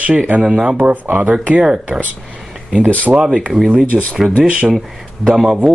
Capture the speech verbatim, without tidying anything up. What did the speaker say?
And a number of other characters. In the Slavic religious tradition, Domovoi.